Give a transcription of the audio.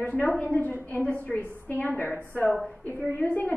There's no industry standard, so if you're using a